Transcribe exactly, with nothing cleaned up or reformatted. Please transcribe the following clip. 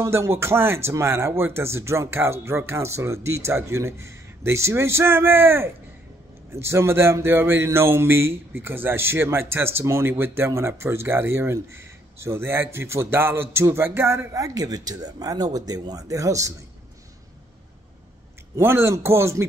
Of them were clients of mine. I worked as a drug, drug counselor in a detox unit. They see me, Sammy! And some of them, they already know me because I shared my testimony with them when I first got here. And so they asked me for a dollar or two. If I got it, I give it to them. I know what they want. They're hustling. One of them calls me.